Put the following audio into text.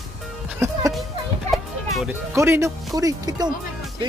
Cody, Cody, no, Cody, keep going.